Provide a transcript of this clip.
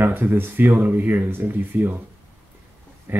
Out to this field over here, this empty field.